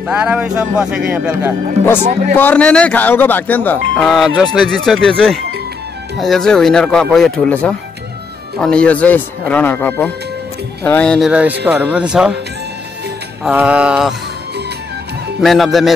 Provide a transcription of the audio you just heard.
12 बजीसम्म बसेको यहाँ बेलुका। बस पर्ने नै खालको भएको थियो नि त। जसले जित्छ त्यो चाहिँ, यो चाहिँ विनर कप हो, यो ठुलो छ, अनि यो चाहिँ रनर कप हो। र यहाँनिर यसकोहरू पनि छ, man of the match.